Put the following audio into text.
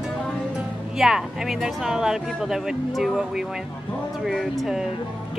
Yeah, I mean, there's not a lot of people that would do what we went through to